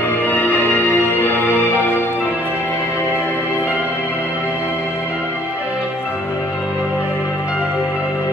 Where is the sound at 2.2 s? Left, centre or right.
Right.